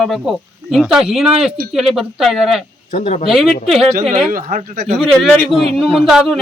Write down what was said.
ಬೇಕು. ಇಂಥ ಹೀನಾಯ ಸ್ಥಿತಿಯಲ್ಲಿ ಬದುಕ್ತಾ ಇದ್ದಾರೆ. ದಯವಿಟ್ಟು ಹೇಳ್ತೇನೆ, ಇವರೆಲ್ಲರಿಗೂ ಇನ್ನು ಮುಂದಾದ್ರೂ.